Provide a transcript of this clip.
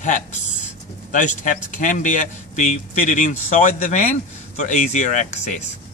Taps. Those taps can be fitted inside the van for easier access.